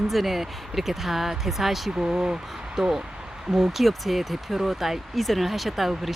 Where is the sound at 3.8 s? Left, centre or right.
Centre.